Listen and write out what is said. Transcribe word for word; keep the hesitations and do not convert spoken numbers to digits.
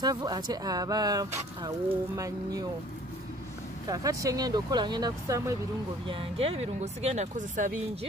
Ate aba awooma nnyo. Kaakati kyengenda okukola, ngenda kusaamu ebirungo byange. Ebirungo sigenda kukozesa bingi.